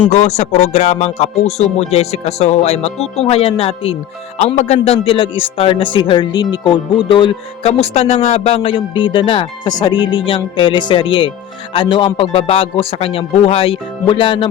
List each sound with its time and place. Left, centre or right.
0.1 s a man's voice: left